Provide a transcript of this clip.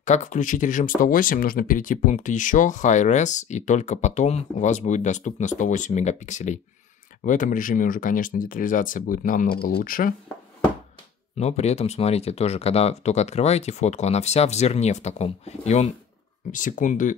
Как включить режим 108? Нужно перейти пункт еще, High Res, и только потом у вас будет доступно 108 мегапикселей. В этом режиме уже, конечно, детализация будет намного лучше. Но при этом, смотрите, тоже, когда только открываете фотку, она вся в зерне в таком. И он секунды.